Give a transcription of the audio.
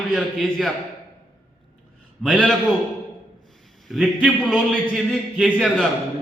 కేసీఆర్ మహిళలకు రెట్టింపు లోన్లు ఇచ్చింది కేసీఆర్ గారు.